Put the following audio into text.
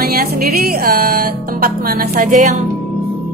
Sendiri tempat mana saja yang